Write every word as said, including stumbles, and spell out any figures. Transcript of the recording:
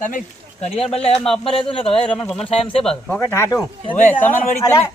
તમે ઘડિયાળ બદલે હવે માપમાં રહેતું ને કે હવે રમણ ભમણ થાય એમ છે પાછું. ફોકટ હાટું. હવે તમને વળી તમે.